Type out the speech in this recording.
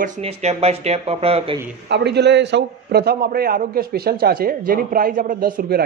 ને step by step આપણે કહીએ. આપણી જોડે સૌ પ્રથમ આપણે આરોગ્ય સ્પેશિયલ ચા છે, જેની પ્રાઇસ આપણે 10 રૂપિયા.